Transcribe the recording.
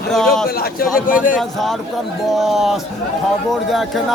সালমান খান, শাহরুখ খান বস, খবর দেখে না।